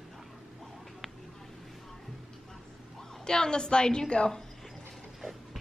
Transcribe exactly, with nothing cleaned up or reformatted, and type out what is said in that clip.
Down the slide you go.